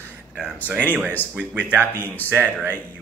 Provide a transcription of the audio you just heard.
So anyways, with that being said, right, you